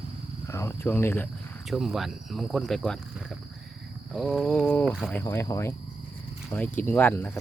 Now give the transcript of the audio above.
เอาช่วงนี้ก็ชมวันมงคลไปก่อนนะครับ โอ้หอยหอยหอย หอยกินว่านนะครับ